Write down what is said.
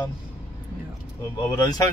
Ja. Aber da ist halt.